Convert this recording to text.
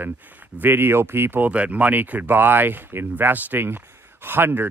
And video people that money could buy, investing hundreds.